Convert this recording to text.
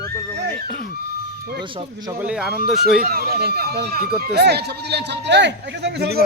তো সকলে আনন্দ সহিত কি করতেছে।